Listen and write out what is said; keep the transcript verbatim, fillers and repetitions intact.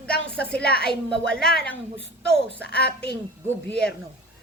Hanggang sa sila ay mawala ng husto sa ating gobyerno.